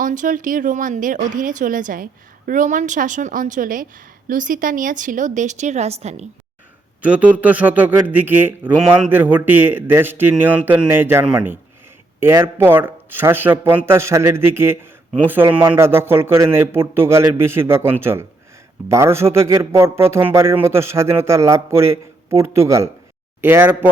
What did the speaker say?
অঞ্চলটি রোমানদের অধীনে চলে যায়। রোমান শাসন অঞ্চলে লুসিতানিয়া ছিল দেশটির রাজধানী। চতুর্থ শতকের দিকে রোমানদের হটিয়ে দেশটির নিয়ন্ত্রণ নেয় জার্মানি। এরপর 750 সালের দিকে মুসলমানরা দখল করে নেয় পর্তুগালের বেশিরভাগ অঞ্চল। 12 শতকের পর প্রথমবারের মতো স্বাধীনতা লাভ করে পর্তুগাল। এরপর।